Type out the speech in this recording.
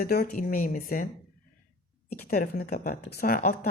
4 ilmeğimizin iki tarafını kapattık. Sonra alttan